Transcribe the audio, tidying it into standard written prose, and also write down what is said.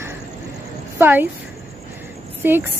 5, 6।